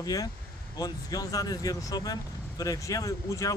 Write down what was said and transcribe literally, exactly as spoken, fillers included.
Bądź związane z Wieruszowem, które wzięły udział.